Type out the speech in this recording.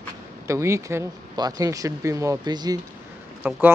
The weekend, but I think should be more busy. I've got